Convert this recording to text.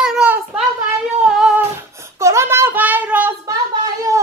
Virus, bye bye yo. Coronavirus, bye bye yo.